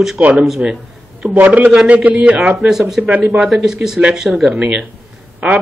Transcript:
कुछ कॉलम्स में। तो बॉर्डर लगाने के लिए आपने सबसे पहली बात है कि इसकी सिलेक्शन करनी है। आप।